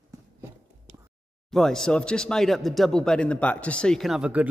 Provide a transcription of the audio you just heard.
Right, so I've just made up the double bed in the back just so you can have a good